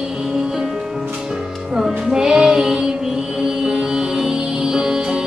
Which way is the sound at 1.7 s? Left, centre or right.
Centre.